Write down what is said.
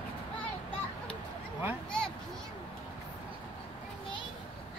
What?